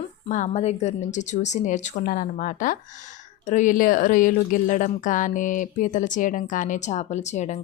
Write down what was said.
మా అమ్మ దగ్గర నుంచి చూసి నేర్చుకున్నాను అనమాట. రొయ్యలు గిల్లడం కానీ, పీతలు చేయడం కానీ, చేపలు చేయడం.